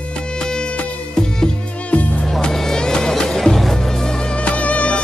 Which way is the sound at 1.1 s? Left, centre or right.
Left.